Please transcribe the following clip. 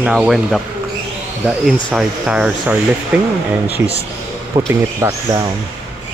Now when the inside tires are lifting and she's putting it back down.